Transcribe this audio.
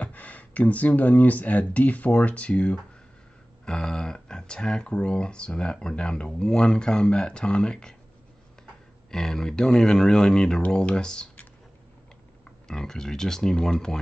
Consumed on use, add D4 to attack roll, so that we're down to 1 combat tonic. And we don't even really need to roll this because we just need 1 point.